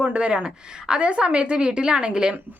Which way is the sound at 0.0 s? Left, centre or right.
Right.